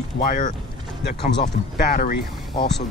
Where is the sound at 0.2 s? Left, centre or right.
Left.